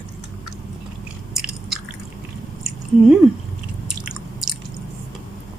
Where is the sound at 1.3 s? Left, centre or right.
Centre.